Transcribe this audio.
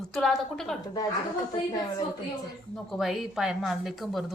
तुला आता कुठे काढू? दाजीला खपत नाही मला त्यांचं. नको बाई, पाय मारले कंबर.